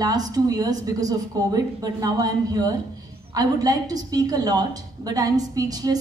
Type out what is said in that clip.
Last 2 years because of COVID, but now I am here. I would like to speak a lot, but I am speechless.